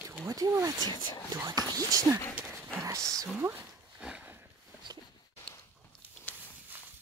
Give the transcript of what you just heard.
Да, ты молодец. Да, отлично. Хорошо.